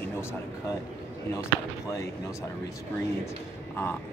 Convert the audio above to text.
He knows how to cut. He knows how to play. He knows how to read screens.